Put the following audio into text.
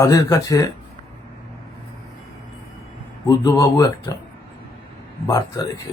তাদের কাছে বুদ্ধবাবু একটা বার্তা রেখে।